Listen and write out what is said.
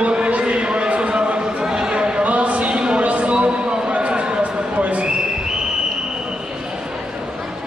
Предупреждение бойцу за выход за пределы Балл синему бросок. Бойцу с красным поясом.